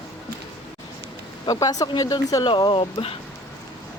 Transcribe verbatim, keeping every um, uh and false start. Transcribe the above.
Pagpasok nyo dun sa loob,